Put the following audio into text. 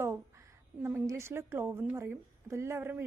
Clove, നമ്മൾ ഇംഗ്ലീഷിൽ clove എന്ന് പറയും. അപ്പോൾ എല്ലാവരും.